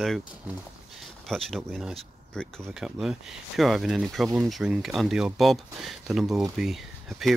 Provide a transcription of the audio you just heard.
Out and patch it up with a nice brick cover cap there. If you're having any problems, ring Andy or Bob. The number will be appearing.